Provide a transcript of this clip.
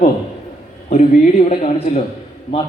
ഒരു വീഡിയോ ഇവിടെ കാണിച്ചല്ലോ.